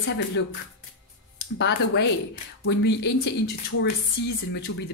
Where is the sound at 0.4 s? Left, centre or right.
Left.